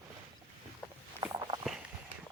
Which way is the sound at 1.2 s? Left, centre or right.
Centre.